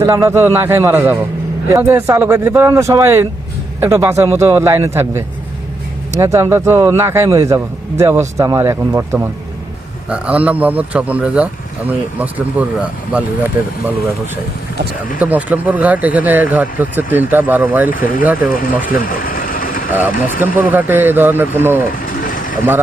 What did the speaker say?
তাহলে আমরা তো না খাই মারা যাবো। আমাদের চালু করে দিলে পরে আমরা সবাই একটু বাঁচার মতো লাইনে থাকবে, না তো আমরা তো না খাই মরে যাবো, যে অবস্থা আমার এখন বর্তমান। আমার নাম মোহাম্মদ স্বপন রেজা, আমি মসলেমপুর বালুঘাটের বালু ব্যবসায়ী। আচ্ছা, আমি তো মসলেমপুর ঘাট, এখানে ঘাট হচ্ছে তিনটা, 12 মাইল ফেরিঘাট এবং মসলেমপুর। মসলেমপুর ঘাটে এ ধরনের কোনো মারা।